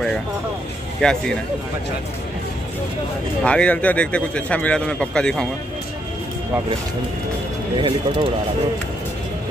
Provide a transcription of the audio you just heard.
पड़ेगा क्या सीन है। आगे चलते हैं, देखते कुछ अच्छा मिला तो मैं पक्का दिखाऊंगा। बाप रे, ये हेलीकॉप्टर उड़ा रहा।